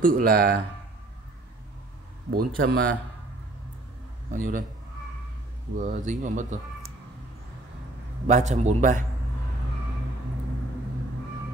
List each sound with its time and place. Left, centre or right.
0.0 s speech: right
2.3 s speech: right
4.3 s speech: right
5.8 s speech: right
8.3 s a man's voice: right